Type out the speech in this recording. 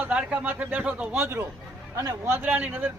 ઝાડખા માથે બેઠો તો વાંદરો, અને વાંદરાની નજર.